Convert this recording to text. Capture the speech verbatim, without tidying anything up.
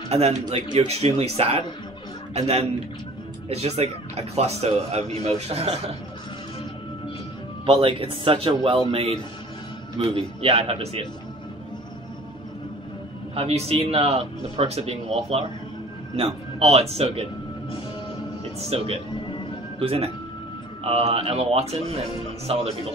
And then like you're extremely sad, and then it's just like a cluster of emotions. But like it's such a well-made movie. Yeah, I'd have to see it. Have you seen uh, The Perks of Being a Wallflower? No. Oh, it's so good. It's so good. Who's in it? Uh, Emma Watson and some other people.